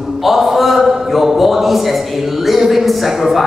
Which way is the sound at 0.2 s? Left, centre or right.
Centre.